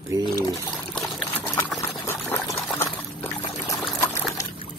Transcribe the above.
Habis.